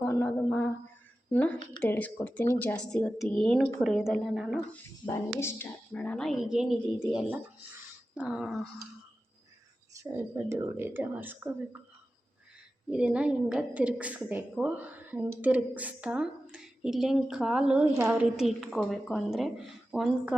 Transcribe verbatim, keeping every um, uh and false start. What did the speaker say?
ಅನ್ನೋದು ಮಾ ತಿಳಿಸ್ಕೊಡ್ತೀನಿ. ಜಾಸ್ತಿ ಹೊತ್ತು ಏನು ಕೊರೆಯೋದಲ್ಲ ನಾನು. ಬನ್ನಿ ಸ್ಟಾರ್ಟ್ ಮಾಡೋಣ. ಈಗೇನಿದೆ ಇದೆಯಲ್ಲ, ಸ್ವಲ್ಪ ಧೂಳಿದೆ, ಒರೆಸ್ಕೋಬೇಕು. ಇದನ್ನು ಹಿಂಗೆ ತಿರುಗಿಸ್ಬೇಕು. ಹಿಂಗೆ ತಿರುಗಿಸ್ತಾ ಇಲ್ಲಿ ಹಿಂಗೆ ಕಾಲು ಯಾವ ರೀತಿ ಇಟ್ಕೋಬೇಕು ಅಂದರೆ, ಒಂದು.